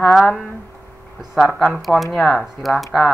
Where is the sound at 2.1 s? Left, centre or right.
Centre.